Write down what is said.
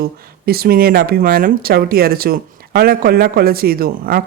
ബിസ്മിനയുടെ അഭിമാനം ചവിട്ടിയരച്ചു. അവളെ കൊല്ലാക്കൊല ചെയ്തു. ആ.